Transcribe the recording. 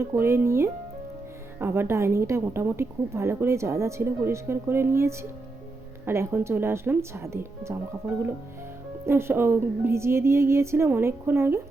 করে নিয়ে আবার ডাইনিংটা মোটামুটি খুব ভালো করে যা যা ছিল পরিষ্কার করে নিয়েছি। আর এখন চলে আসলাম ছাদে। জামা কাপড়গুলো ভিজিয়ে দিয়ে গিয়েছিলাম অনেকক্ষণ আগে।